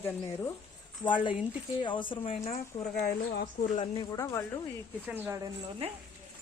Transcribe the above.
గన్నేరు. వాళ్ళ ఇంటికి అవసరమైన కూరగాయలు, ఆకుకూరలు అన్నీ కూడా వాళ్ళు ఈ కిచెన్ గార్డెన్లోనే.